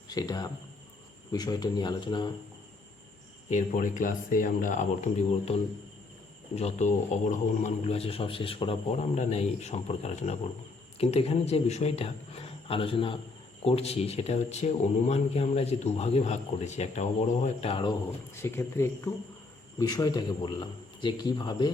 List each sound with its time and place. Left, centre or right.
0.1 s a man's voice: centre
3.5 s speech: left
6.6 s speech: left
18.4 s a man's voice: centre